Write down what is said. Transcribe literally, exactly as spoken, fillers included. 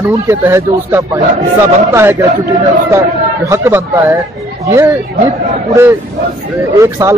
कानून के तहत जो उसका हिस्सा बनता है ग्रेचुटी में, उसका जो हक बनता है, ये भी पूरे एक साल।